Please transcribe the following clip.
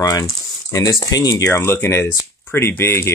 Run. And this pinion gear I'm looking at is pretty big here.